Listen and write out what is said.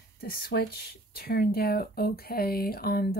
The switch turned out okay on the